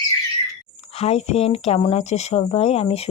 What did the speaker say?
Hi friend, কেমন আছো সবাই? আমি।